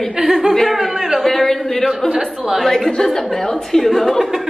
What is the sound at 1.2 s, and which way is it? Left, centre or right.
Speech, centre.